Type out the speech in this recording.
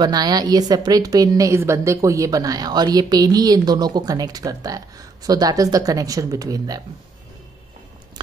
बनाया, ये separate pen ने इस बंदे को ये बनाया, और ये पेन ही इन दोनों को कनेक्ट करता है। So that is the connection between them.